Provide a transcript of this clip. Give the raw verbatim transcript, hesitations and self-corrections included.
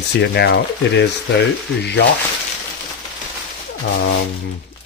See it now. It is the Jacques um,